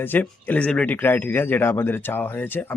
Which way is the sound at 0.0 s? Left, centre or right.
Centre.